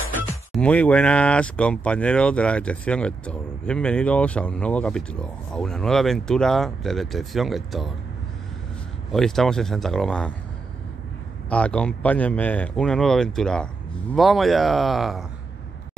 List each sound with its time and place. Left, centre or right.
0.5 s speech: centre
9.1 s speech: centre
11.4 s speech: centre